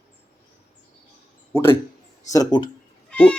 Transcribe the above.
उठ रे, सरक उठ.